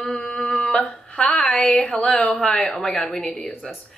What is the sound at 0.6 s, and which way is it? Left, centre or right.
Speech, centre.